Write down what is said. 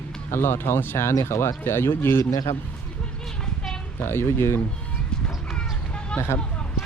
ถ้าลอดท้องช้างเนี่ยเขาว่าจะอายุยืนนะครับ จะอายุยืน นะครับ